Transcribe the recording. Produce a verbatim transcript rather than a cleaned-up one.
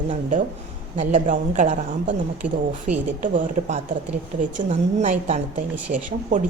വരുന്നുണ്ട്. നല്ല ബ്രൗൺ കളറാകുമ്പോൾ നമുക്കിത് ഓഫ് ചെയ്തിട്ട് വേറൊരു പാത്രത്തിലിട്ട് വെച്ച് നന്നായി തണുത്തതിന് ശേഷം പൊടി.